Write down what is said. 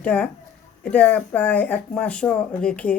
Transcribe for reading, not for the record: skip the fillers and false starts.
এটা প্রায় এক মাসও রেখে।